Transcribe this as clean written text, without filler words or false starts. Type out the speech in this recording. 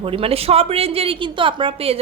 ভরি, মানে সব রেঞ্জেরই কিন্তু আপনারা পেয়ে।